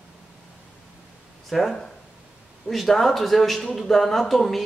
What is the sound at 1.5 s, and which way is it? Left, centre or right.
A woman's voice, centre.